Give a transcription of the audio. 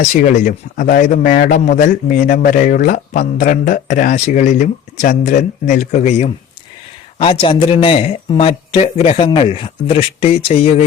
രാശികളിലും, അതായത് മേടം മുതൽ മീനം വരെയുള്ള 12 രാശികളിലും ചന്ദ്രൻ നിൽക്കുകയും ആ ചന്ദ്രനെ മറ്റ് ഗ്രഹങ്ങൾ ദൃഷ്ടി ചെയ്യുകയും.